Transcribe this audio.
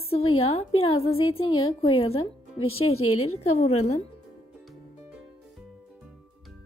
Sıvı yağ, biraz da zeytinyağı koyalım ve şehriyeleri kavuralım.